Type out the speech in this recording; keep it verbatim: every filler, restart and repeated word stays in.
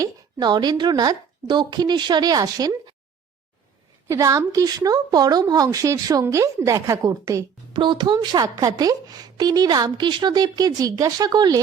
নরেন্দ্রনাথ দক্ষিণেশ্বরে আসেন রামকৃষ্ণ পরমহংসের সঙ্গে দেখা করতে। প্রথম সাক্ষাতে তিনি রামকৃষ্ণদেবকে জিজ্ঞাসা করলেন।